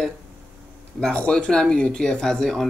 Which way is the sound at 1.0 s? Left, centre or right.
Centre.